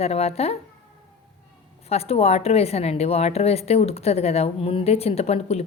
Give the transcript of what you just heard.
తర్వాత first water వేసానండి. Water వేస్తే ఉడుకుతుంది కదా, ముందే చింతపండు.